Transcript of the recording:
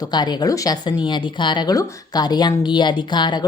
ಕಾರ್ಯಗಳು, ಶಾಸನೀಯ ಅಧಿಕಾರಗಳು, ಕಾರ್ಯಾಂಗೀಯ ಅಧಿಕಾರಗಳು.